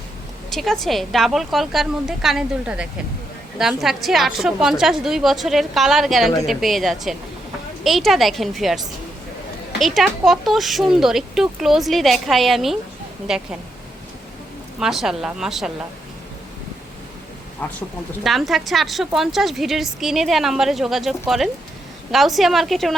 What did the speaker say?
ঠিক আছে, ডাবল কলকার মধ্যে কানের দুলটা দেখেন, দাম থাকছে 850, 2 বছরের কালার গ্যারান্টিতে পেয়ে যাচ্ছেন। এইটা দেখেন ভিউয়ার্স, এটা কত সুন্দর, একটু ক্লোজলি দেখাই আমি, দেখেন মাশাল্লাহ মাশাল্লাহ। 850। দাম থাকছে 850। ভিডিওর স্ক্রিনে দেওয়া নাম্বারে যোগাযোগ করেন। গাউসিয়া মার্কেটে।